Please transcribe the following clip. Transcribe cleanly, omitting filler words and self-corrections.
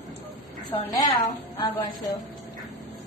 So now I'm going to